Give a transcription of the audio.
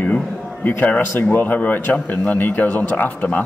UK Wrestling World Heavyweight Champion. Then he goes on to Aftermath.